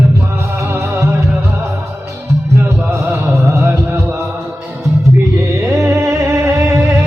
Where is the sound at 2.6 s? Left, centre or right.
Right.